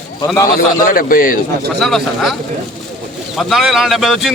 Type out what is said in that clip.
475. 14 బస్తానా? 14,470 వచ్చింది.